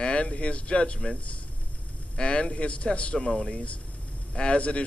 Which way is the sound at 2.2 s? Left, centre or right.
Left.